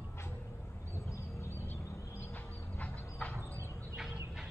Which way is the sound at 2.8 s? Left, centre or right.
Left.